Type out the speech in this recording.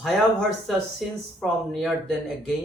Vice versa, since from near then again.